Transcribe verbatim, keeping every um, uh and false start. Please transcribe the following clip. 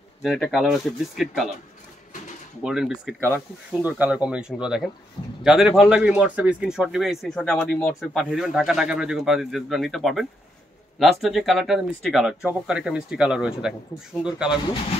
দেন একটা কালার আছে biscuit colour, golden biscuit colour, খুব সুন্দর কালার কম্বিনেশনগুলো দেখেন। যাদের ভালো লাগবে এই হোয়াটসঅ্যাপ স্ক্রিনশট নেবে, এই স্ক্রিনশটে আমাদের হোয়াটসঅ্যাপ পাঠিয়ে দেবেন। ঢাকা ঢাকা আপনারা যখন ড্রেসগুলো নিতে পারবেন। লাস্টের যে কালারটা মিষ্টি কালার, চমৎকার একটা মিষ্টি কালার রয়েছে দেখেন, খুব সুন্দর কালারগুলো।